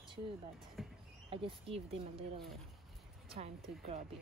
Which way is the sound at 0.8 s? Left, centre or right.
Centre.